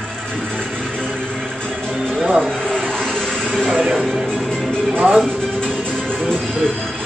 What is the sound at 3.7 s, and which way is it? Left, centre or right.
Music, centre.